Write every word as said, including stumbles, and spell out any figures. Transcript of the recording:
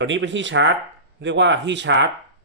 วนี้เป็นที่ชาร์จ เรียกว่าที่ชาร์จ